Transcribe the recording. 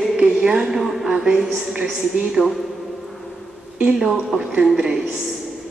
Que ya lo habéis recibido y lo obtendréis.